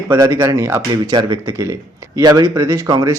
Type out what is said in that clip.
पदाधिकाऱ्यांनी आपले विचार व्यक्त केले. यावेळी प्रदेश काँग्रेस.